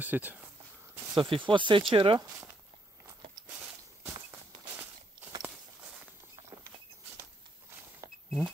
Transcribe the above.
Găsit. Să fi fost seceră.